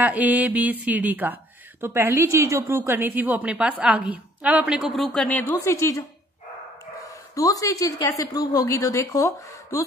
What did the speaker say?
ABCD का। तो पहली चीज जो प्रूव करनी थी वो अपने पास आ गई। अब अपने को प्रूव करनी है दूसरी चीज। दूसरी चीज कैसे प्रूव होगी, तो देखो।